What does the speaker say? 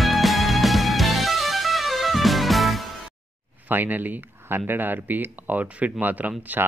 Finally 100 RP outfit మాత్రం చాలా.